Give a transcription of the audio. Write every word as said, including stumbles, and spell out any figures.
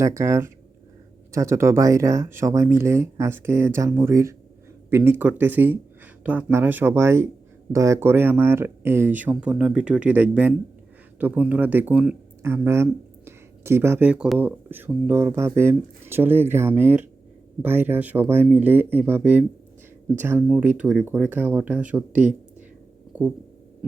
এলাকার চাচাতো ভাইরা সবাই মিলে আজকে ঝালমুড়ির পিকনিক করতেছি। তো আপনারা সবাই দয়া করে আমার এই সম্পূর্ণ ভিডিওটি দেখবেন। তো বন্ধুরা দেখুন আমরা কিভাবে কত সুন্দরভাবে চলে গ্রামের ভাইরা সবাই মিলে এভাবে ঝালমুড়ি তৈরি করে খাওয়াটা সত্যি খুব।